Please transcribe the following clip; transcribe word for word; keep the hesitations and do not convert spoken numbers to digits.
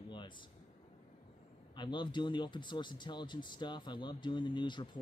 Was. I love doing the open source intelligence stuff. I love doing the news reports.